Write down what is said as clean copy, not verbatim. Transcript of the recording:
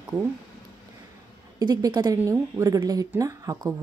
ಇದಕ್ಕೆ ಬೇಕಾದರೆ ನೀವು ಹುರ್ಗಡ್ಲೆ ಹಿಟ್ಟನ್ನ ಹಾಕೋಬಹುದು.